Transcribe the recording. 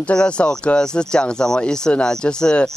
这个首歌是讲什么意思呢？就是。